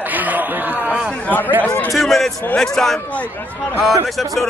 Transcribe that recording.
2 minutes. Next time. Next episode.